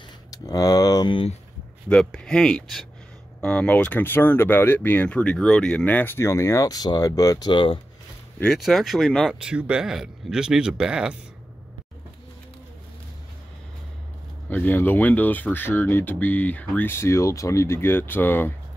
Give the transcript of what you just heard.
The paint, I was concerned about it being pretty grody and nasty on the outside, but it's actually not too bad. It just needs a bath. Again, the windows for sure need to be resealed, so I need to get